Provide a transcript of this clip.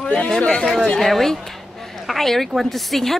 Eric. Hi, Eric want to sing.